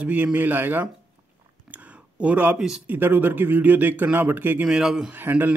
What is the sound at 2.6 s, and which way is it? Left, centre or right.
Speech, centre.